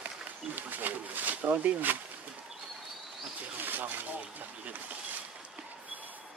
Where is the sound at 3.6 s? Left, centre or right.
Right.